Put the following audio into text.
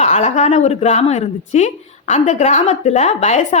அழகான ஒரு கிராமம் இருந்துச்சு. அந்த கிராமத்துல வயசான